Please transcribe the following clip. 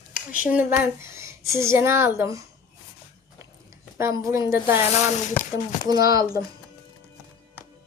Şimdi ben sizce ne aldım? Ben bugün de dayanamadım, gittim bunu aldım.